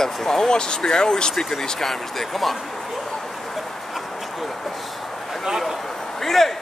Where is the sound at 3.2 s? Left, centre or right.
Centre.